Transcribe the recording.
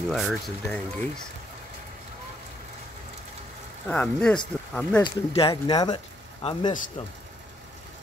Knew I heard some dang geese. I missed them. I missed them, dagnabbit. I missed them.